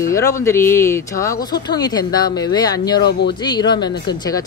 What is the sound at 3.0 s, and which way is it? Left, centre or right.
Speech, left.